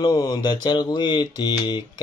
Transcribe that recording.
Ndajal kuwi di.